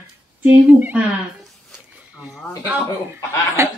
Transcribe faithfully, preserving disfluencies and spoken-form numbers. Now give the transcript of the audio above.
เจ๊หุบปาก อ๋อ เอา